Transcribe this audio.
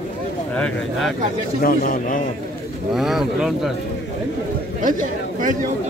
Nagraj, nagraj. No, no, no. Oglądać. Będzie.